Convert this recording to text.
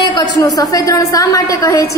કચ્છનું સફેદ રણ શા માટે કહે છે?